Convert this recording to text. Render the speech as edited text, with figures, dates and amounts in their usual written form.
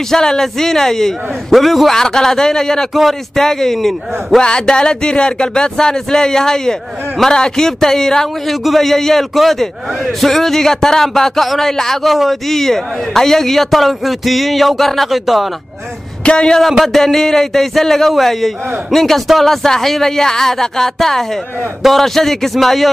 Shala la siinayey webigu carqaladaynayana ka hor istaagaynin. Waa caddaaladdii reer galbeed saan isleeyahaye. Maraakiibta Iiraan wixii gubaya yeelkoode, Sacuudiga Taraan baa ka cunay lacagahoodiiye, ayagiyo tolow Xuutiyiin yow garnaqi doona. Kenyadan baddeenni inay dayse laga waayey, nin kastoo la saaxiibayaa caada qaata ahe doorashadii Kismaayo.